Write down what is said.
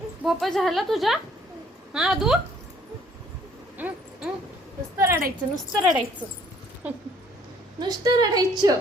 बापा झाला तुझा? हा तू नुसतं रडायचं, नुसतं रडायचं, नुसतं रडायचं.